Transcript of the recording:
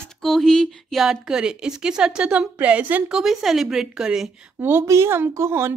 को ही याद करें, इसके साथ साथ हम प्रेजेंट को भी सेलिब्रेट करें, वो भी हमको।